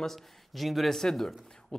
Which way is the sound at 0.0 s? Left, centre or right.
Centre.